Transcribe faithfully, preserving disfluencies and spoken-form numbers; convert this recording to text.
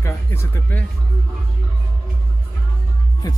S T P.